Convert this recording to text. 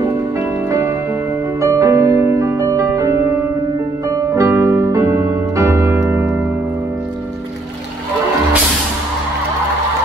(no speech)